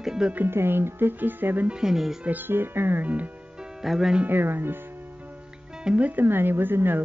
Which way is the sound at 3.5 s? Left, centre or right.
Centre.